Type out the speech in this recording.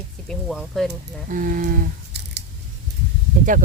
สิไปห่วงเพิ่นนะ แต่เจ้า